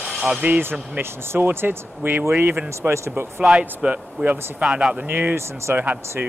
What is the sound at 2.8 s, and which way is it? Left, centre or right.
Speech, right.